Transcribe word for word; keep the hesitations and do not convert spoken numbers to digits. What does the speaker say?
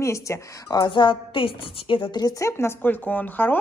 Вместе затестить этот рецепт, насколько он хорош.